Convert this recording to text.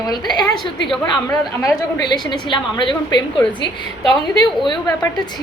বলতে হ্যাঁ সত্যি, যখন আমরা যখন রিলেশনে ছিলাম, আমরা যখন প্রেম করেছি, তখন কিন্তু ওইও ব্যাপারটা।